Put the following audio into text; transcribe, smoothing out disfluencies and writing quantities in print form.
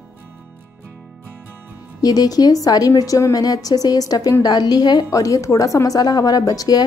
ये देखिए सारी मिर्चियों में मैंने अच्छे से ये स्टफिंग डाल ली है और ये थोड़ा सा मसाला हमारा बच गया।